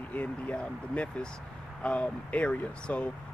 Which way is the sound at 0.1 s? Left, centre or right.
Left.